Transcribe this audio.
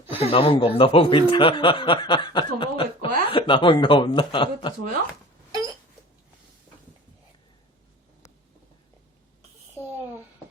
남은 거 없나 보고 있다. 더 먹을 거야? 남은 거 없나? 이것도 줘요?